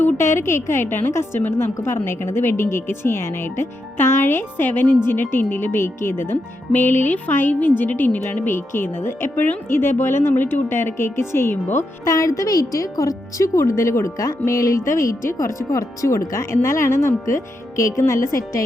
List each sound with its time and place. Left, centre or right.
0.2 s a woman's voice: left
1.8 s speech: left
9.3 s a woman's voice: left
12.0 s a woman's voice: left